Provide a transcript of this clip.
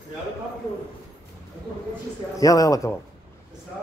يلا يلا تمام.